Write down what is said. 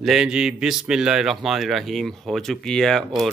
लें जी, बिस्मिल्लाहिर्रहमानिर्रहीम हो चुकी है और।